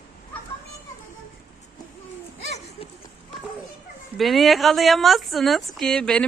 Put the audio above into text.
Kafamı yakaladım. Beni yakalayamazsınız ki. Benim.